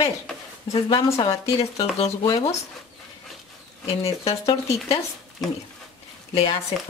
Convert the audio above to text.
Entonces vamos a batir estos dos huevos en estas tortitas y mira, le hace